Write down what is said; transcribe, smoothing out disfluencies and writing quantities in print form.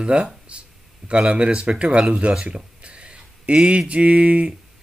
আলাদা কালামের রেসপেক্টে ভ্যালুজ দেওয়া ছিল। এই যে।